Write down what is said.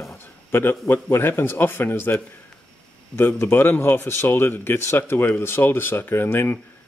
But what happens often is that the bottom half is soldered, it gets sucked away with a solder sucker, and then